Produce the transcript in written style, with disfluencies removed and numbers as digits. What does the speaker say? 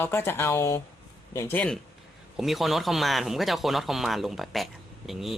เราก็จะเอาอย่างเช่น ผมมี Chronos Command ผมก็จะเอา Chronos Command ลงไปแปะอย่างนี้